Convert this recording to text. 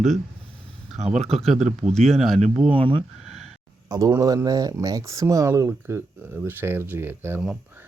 അവർക്കൊക്കെ ഇതൊരു പുതിയ അനുഭവമാണ്. അതുകൊണ്ട് തന്നെ മാക്സിമം ആളുകൾക്ക് ഇത് ഷെയർ ചെയ്യുക. കാരണം.